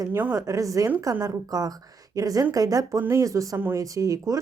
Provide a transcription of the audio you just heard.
В нього резинка на руках, і резинка йде по низу самої цієї куртки.